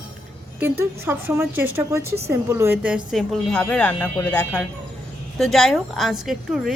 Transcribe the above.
কিন্তু সবসময় চেষ্টা করছি সিম্পল ওয়েতে সিম্পলভাবে রান্না করে দেখার। তো যাই হোক, আজকে একটু।